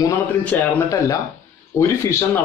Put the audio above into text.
മൂന്നെണ്ണത്തിനും ചേർന്നിട്ടല്ല, ഒരു ഫിഷൻ.